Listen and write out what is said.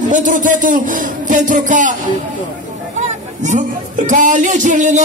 Întru totul pentru ca alegerile.